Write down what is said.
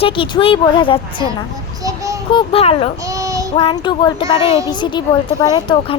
কিছুই বোঝা যাচ্ছে না। খুব ভালো, 1 2 বলতে পারে, ABCD বলতে পারে। তো ওখানে।